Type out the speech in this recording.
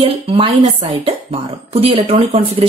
Cl- ആയിട്ട് മാറും. പുതിയ ഇലക്ട്രോണിക് കോൺഫിഗറേഷൻ.